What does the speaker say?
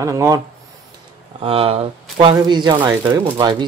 Là ngon. Qua cái video này tới một vài video.